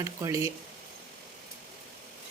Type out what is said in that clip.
ಮಾಡ್ಕೊಳ್ಳಿ.